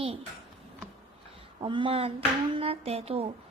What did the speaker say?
엄마한테 혼날 때도.